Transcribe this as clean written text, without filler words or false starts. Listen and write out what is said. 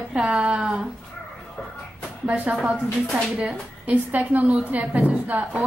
Pra baixar fotos do Instagram. Esse Tecnonutri é pra te ajudar ou